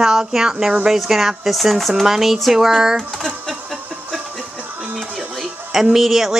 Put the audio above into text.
account, and everybody's going to have to send some money to her. Immediately. Immediately.